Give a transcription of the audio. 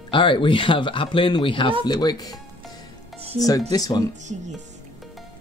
All right, we have Applin, we have Litwick. So this one. Cheese.